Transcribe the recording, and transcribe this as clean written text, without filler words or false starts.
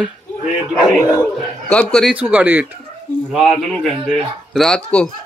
ये दूसरी। कब करी इसको गाड़ी हिट? रात नु कहंदे। रात को।